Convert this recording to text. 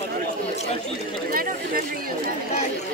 I don't remember you.